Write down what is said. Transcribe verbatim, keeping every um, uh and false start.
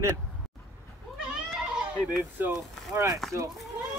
In. Hey babe, so, all right, so.